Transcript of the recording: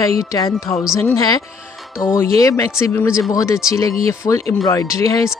ये 10,000 है। तो ये मैक्सी भी मुझे बहुत अच्छी लगी, ये फुल एम्ब्रॉयडरी है।